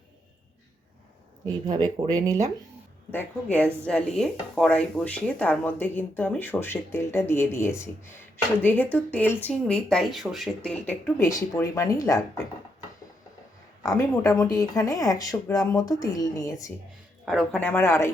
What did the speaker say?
এইভাবে করে নিলাম। দেখো গ্যাস জ্বালিয়ে কড়াই বসিয়ে তার মধ্যে কিন্তু আমি সর্ষের তেলটা দিয়ে দিয়েছি। যেহেতু তেল চিংড়ি তাই সর্ষের তেলটা একটু বেশি পরিমাণেই লাগবে। আমি মোটামুটি এখানে 100 গ্রাম মতো তিল নিয়েছি, আর ওখানে আমার 250।